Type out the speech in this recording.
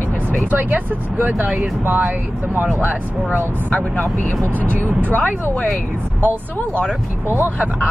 In his face. So I guess it's good that I didn't buy the Model S, or else I would not be able to do driveaways. Also, a lot of people have